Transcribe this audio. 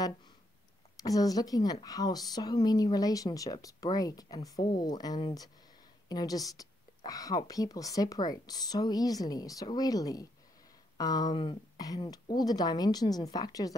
As I was looking at how so many relationships break and fall and, just how people separate so easily, so readily, and all the dimensions and factors.